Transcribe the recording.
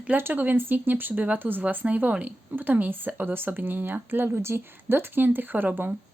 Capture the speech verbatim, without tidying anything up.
Dlaczego więc nikt nie przybywa tu z własnej woli? Bo to miejsce odosobnienia dla ludzi dotkniętych chorobą.